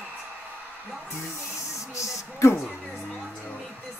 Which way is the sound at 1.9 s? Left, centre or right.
Left.